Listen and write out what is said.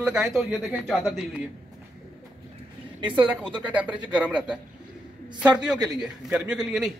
लगाएं तो ये देखें चादर दी हुई है, इस तरह कबूतर का टेम्परेचर गर्म रहता है सर्दियों के लिए, गर्मियों के लिए नहीं।